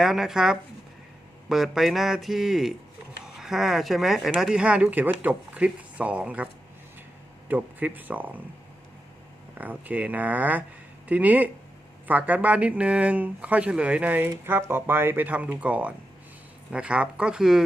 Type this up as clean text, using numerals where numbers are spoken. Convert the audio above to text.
นะครับ เปิดไปหน้าที่ 5 ใช่ไหมไอ้หน้าที่5ที่เขียนว่าจบคลิป 2 ครับ จบคลิป 2 โอเคนะ ทีนี้ฝากการบ้านนิดนึง ค่อยเฉลยในคาบต่อไปไปทำดูก่อนนะครับ ก็คือ